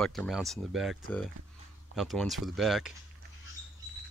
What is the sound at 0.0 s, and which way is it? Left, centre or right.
Speech, centre.